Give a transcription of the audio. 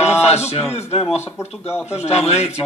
Como faz o Cris, né? Mostra Portugal também. Justamente.